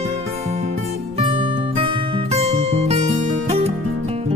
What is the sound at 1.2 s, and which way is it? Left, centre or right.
Music, centre.